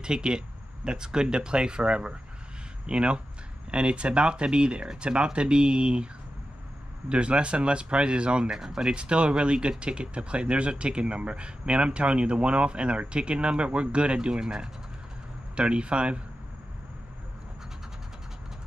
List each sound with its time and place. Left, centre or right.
0.0 s speech: right
7.1 s speech: right
8.5 s speech: centre
8.8 s speech: right
15.5 s speech: right